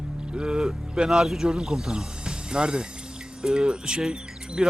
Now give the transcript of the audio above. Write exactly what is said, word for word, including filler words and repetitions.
Ee, ben Arif'i gördüm komutanım. Nerede? Ee, şey bir